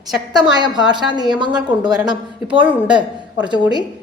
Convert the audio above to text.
ശക്തമായ ഭാഷാ നിയമങ്ങൾ കൊണ്ടുവരണം. ഇപ്പോഴും ഉണ്ട്, കുറച്ചുകൂടി.